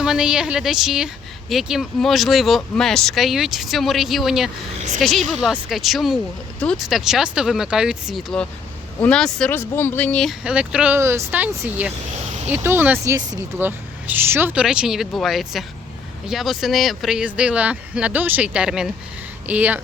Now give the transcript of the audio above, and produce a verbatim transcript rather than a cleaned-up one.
У мене є глядачі, які, можливо, мешкають в цьому регіоні. Скажіть, будь ласка, чому тут так часто вимикають світло? У нас розбомблені електростанції, і то у нас є світло. Що в Туреччині відбувається? Я восени приїздила на довший термін і